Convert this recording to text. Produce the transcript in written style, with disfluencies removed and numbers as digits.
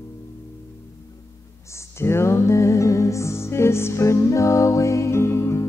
Stillness is for knowing.